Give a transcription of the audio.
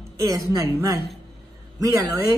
Eres un animal. Míralo, ¿eh?